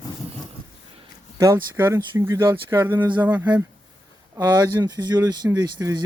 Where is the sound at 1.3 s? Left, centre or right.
Centre.